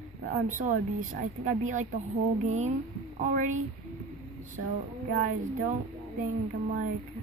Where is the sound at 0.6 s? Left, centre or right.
Right.